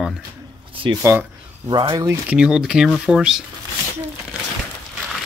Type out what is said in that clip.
On. Let's see if I... Riley, can you hold the camera for us? Sure.